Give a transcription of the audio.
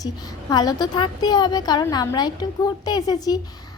ভালো তো থাকতেই হবে, কারণ আমরা একটু ঘুরতে এসেছি।